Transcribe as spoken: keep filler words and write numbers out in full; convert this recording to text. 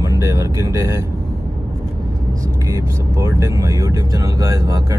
Monday working day है। So keep supporting my YouTube channel guys. Walk.